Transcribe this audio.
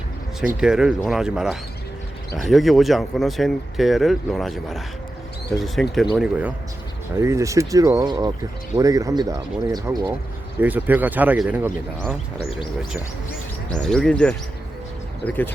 생태를 논하지 마라. 여기 오지 않고는 생태를 논하지 마라. 그래서 생태논이고요. 여기 이제 실제로 모내기를 합니다. 모내기를 하고 여기서 벼가 자라게 되는 겁니다. 자라게 되는 거죠. 여기 이제 이렇게.